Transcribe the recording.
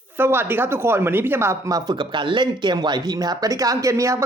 สวัสดีครับทุกคนวันนี้พี่จะมาฝึกกับการเล่นเกมไหวพริบนะครับกติกาของเกมนี้ครับ